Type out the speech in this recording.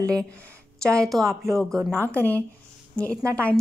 लें, चाहे तो आप लोग ना करें, ये इतना टाइम।